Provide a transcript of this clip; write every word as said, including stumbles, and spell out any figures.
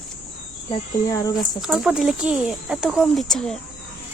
দেখ তুমি আরো গাছ আছে। অল্প দিলে কি এত কম দিচ্ছে?